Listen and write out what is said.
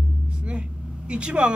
ですね。1番。